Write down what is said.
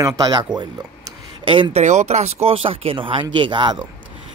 No está de acuerdo. Entre otras cosas que nos han llegado.